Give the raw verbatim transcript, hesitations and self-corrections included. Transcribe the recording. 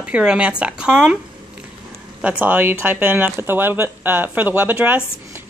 pure romance dot com. That's all you type in up at the web uh, for the web address.